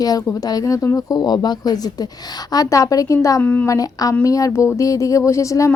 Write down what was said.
Share করবো, তাহলে কিন্তু তোমরা খুব অবাক হয়ে যেতে। আর তারপরে কিন্তু মানে আমি আর বৌদি এদিকে বসেছিলাম।